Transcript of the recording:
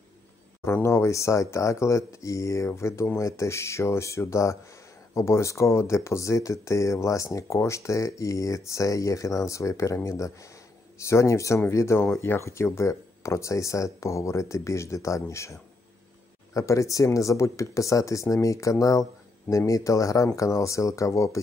Про новий сайт Aglet, і ви думаєте, що сюди обов'язково депозитити власні кошти, і це є фінансова піраміда. Сьогодні в цьому відео я хотів би про цей сайт поговорити більш детальніше. А перед цим не забудь підписатись на мій канал, на мій телеграм-канал, ссылка в описі.